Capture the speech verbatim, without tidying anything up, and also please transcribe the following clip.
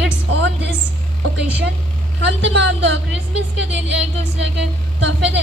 On this occasion. हम तमाम लोग क्रिसमस के दिन एक दूसरे के तोहफे।